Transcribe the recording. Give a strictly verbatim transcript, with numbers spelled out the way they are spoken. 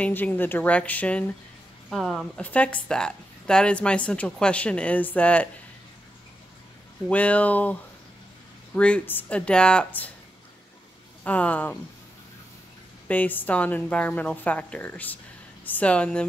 Changing the direction um, affects that. That is my essential question, is that will roots adapt um, based on environmental factors? So, and the